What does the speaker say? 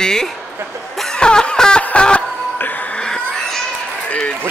See?